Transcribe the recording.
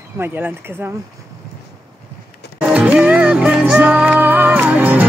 Majd jelentkezem. You can try.